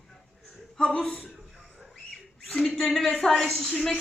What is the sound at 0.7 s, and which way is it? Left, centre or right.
Speech, left.